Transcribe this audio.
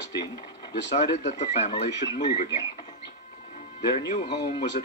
Decided that the family should move again. Their new home was at